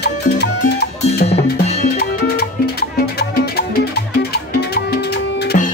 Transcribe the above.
(no speech)